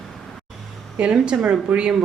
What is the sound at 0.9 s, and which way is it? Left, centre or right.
Speech, right.